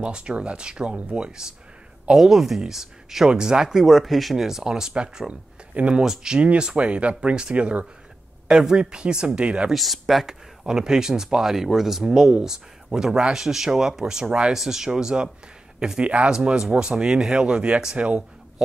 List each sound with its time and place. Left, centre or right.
0.0 s speech: centre
2.1 s speech: centre; by 9.7 s right
9.7 s speech: centre; by 18.2 s right